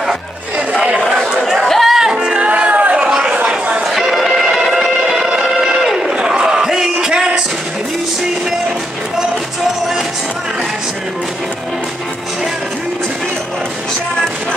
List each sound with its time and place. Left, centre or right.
1.4 s chatter: centre
1.7 s music: centre; by 3.0 s right
3.0 s chatter: centre
3.3 s a sound: right
3.8 s music: centre
5.9 s a sound: centre